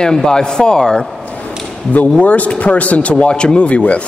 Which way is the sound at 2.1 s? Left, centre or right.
Left.